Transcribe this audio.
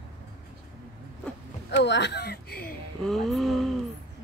Oh wow.